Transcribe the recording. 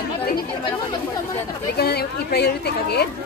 Hindi ka na i-priority ka gid.